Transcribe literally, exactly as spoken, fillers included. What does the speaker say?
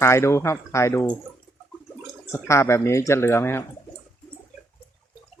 ถ่ายดูครับ ถ่ายดู สภาพแบบนี้จะเหลือไหมครับ